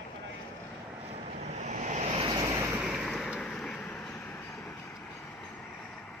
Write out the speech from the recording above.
(no speech)